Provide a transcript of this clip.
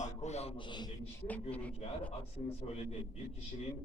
Alkol almadım demişti. Görüntüler aksini söyledi. Bir kişinin